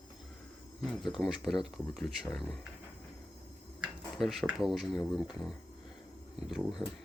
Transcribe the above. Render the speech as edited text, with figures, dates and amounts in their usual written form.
Ну, в такому ж порядку виключаємо. Перше положення вимкнули, друге.